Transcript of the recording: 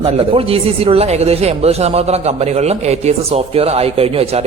നല്ലത്. ഇപ്പോൾ ജിസിസിയിലുള്ള ഏകദേശം 80 ശതമാനത്തോളം കമ്പനികളിലും എടിഎസ് സോഫ്റ്റ്വെയർ ആയി കഴിഞ്ഞു. എച്ച്ആർ.